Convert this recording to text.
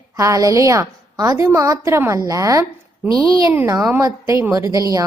ஹல்லேலூயா. அது மாத்திரமல்ல, நீ என் நாமத்தை மறுதலியா.